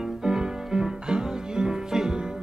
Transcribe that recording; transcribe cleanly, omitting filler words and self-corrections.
How you feel.